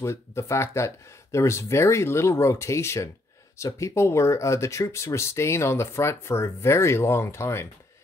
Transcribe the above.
The fact that there was very little rotation. So people were, the troops were staying on the front for a very long time.